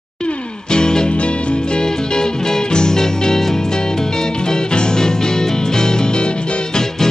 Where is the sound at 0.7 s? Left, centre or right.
Left.